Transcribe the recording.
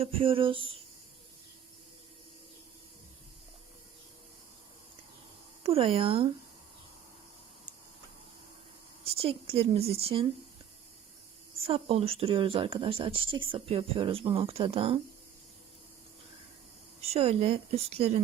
Yapıyoruz. Buraya çiçeklerimiz için sap oluşturuyoruz arkadaşlar. Çiçek sapı yapıyoruz bu noktada. Şöyle üstlerine.